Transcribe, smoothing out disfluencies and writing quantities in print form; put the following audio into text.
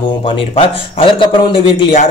பண்ணியிருப்பார். அதற்கப்புறம் இந்த வீரர்கள் யார்?